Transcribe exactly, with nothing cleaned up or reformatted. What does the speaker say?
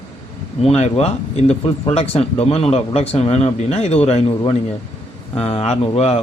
மூணாயிரரூவா. இந்த full production, டொமைனோட production வேணும் அப்படின்னா இது ஒரு ஐநூறுரூவா, நீங்கள் அறநூறுவா.